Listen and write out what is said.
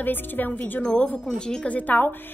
Vez que tiver um vídeo novo com dicas e tal.